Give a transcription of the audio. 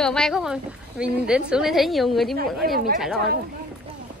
May quá mà mình đến xuống đây thấy nhiều người đi muộn quá nên mình chả lo nữa.